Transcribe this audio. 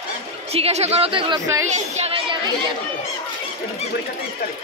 জিজ্ঞাসা করো তো এগুলো প্রাইস।